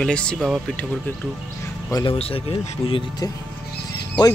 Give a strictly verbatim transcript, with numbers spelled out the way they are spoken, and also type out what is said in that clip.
চলে এসেছি বাবা পীর ঠাকুরকে একটু পয়লা বৈশাখের পুজো দিতে। ওই।